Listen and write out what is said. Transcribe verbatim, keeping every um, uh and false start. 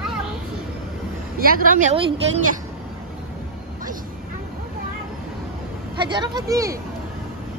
Yagram ya oi hingke ya. Hajar phadi.